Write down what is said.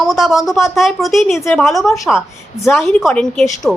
মমতা বন্দ্যোপাধ্যায়ের প্রতি নিজের ভালোবাসা জাহির করেন কেষ্ট।